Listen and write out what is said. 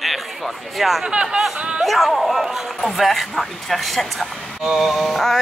Echt fucking Ja. Op weg naar Utrecht Centraal.